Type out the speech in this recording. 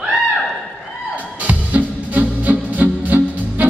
(no speech)